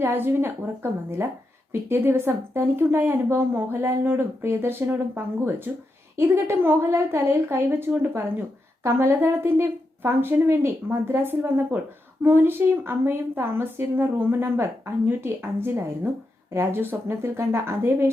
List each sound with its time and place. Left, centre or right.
0.0 s a woman's voice: right